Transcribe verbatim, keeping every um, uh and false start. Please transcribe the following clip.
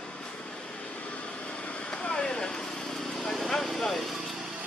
Waar in het? Bij de huis.